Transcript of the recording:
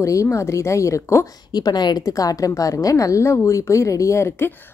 ஒரே மாதிரி தான் இருக்கும். இப்போ நான் எடுத்து காட்டுறேன் பாருங்கள். நல்லா ஊறி போய் ரெடியாக இருக்குது.